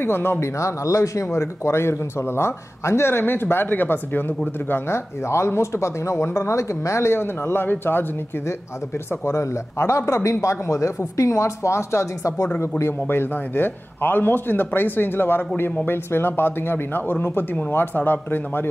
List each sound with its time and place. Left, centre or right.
0.0 s a man's voice: left
0.6 s a man's voice: left
9.2 s a man's voice: left
13.0 s a man's voice: left